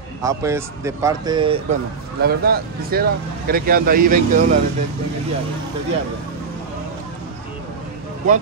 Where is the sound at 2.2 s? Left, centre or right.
Right.